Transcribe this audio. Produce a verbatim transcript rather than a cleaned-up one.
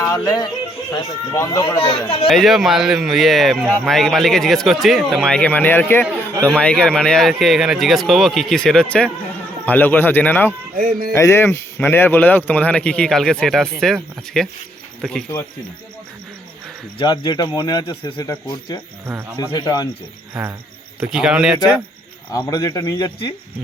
তাহলে বন্ধ করে দেবেন। এই যে মাল ইয়ে মাইক মালিককে জিজ্ঞেস করছি, তো মাইকের ম্যানেজারকে, তো মাইকের ম্যানেজারকে এখানে জিজ্ঞেস করবো কী কী সেট হচ্ছে, ভালো করে সব জেনে নাও। এই যে ম্যানেজার, বলে দাও তোমাদের এখানে কী কী কালকে সেট আসছে আজকে, তো কি বলতে পারছি না, যার যেটা মনে আছে সে সেটা করছে, হ্যাঁ। সে সেটা আনছে। হ্যাঁ, তো কী কারণে যাচ্ছে? আমরা যেটা- আমরা যেটা নিয়ে যাচ্ছি।